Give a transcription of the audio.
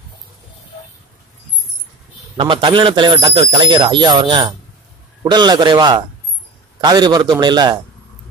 நம்ம தமிழின தலைவர் டாக்டர் கலைஞர் ஐயா அவருங்க உடல்நல குறைவா காவேரி மருத்துவமனையில்.